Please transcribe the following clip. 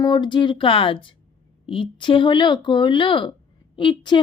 মর্জির কাজ, ইচ্ছে হলো করলো, ইচ্ছে।